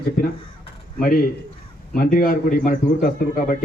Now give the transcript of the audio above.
చెప్పిన మరి మంత్రి గారు కూడా మన టూర్కి వస్తున్నారు కాబట్టి.